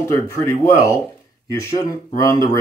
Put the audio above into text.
Filtered pretty well. You shouldn't run the risk.